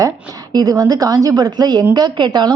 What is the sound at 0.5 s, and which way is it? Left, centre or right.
A woman's voice, right.